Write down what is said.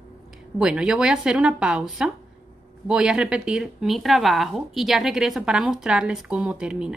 Bueno, yo voy a hacer una pausa, voy a repetir mi trabajo y ya regreso para mostrarles cómo termina.